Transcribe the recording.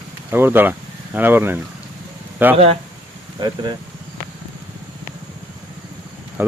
അത് കൊടുത്താളാ, ഞാനാ പറഞ്ഞു. എത്ര? അത്.